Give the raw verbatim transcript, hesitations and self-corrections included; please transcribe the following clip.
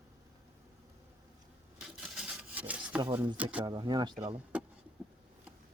Straforumuzu tekrardan yanaştıralım.